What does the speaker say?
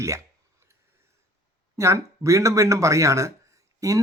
ഇല്ല. ഞാൻ വീണ്ടും വീണ്ടും പറയാണ്.